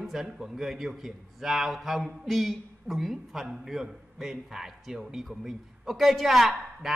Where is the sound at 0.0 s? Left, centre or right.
Centre.